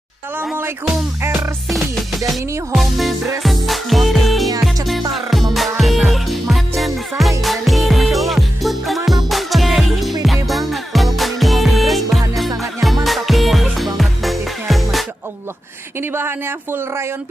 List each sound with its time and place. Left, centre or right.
1.7 s music: centre
16.0 s speech: right